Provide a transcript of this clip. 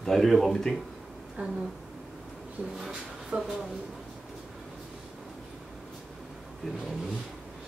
Diarrhea, vomiting? No. Verbal. Okay, normal.